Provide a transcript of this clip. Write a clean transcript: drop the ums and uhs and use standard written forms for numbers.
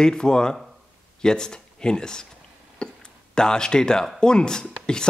Seht, wo er jetzt hin ist. Da steht er. Und ich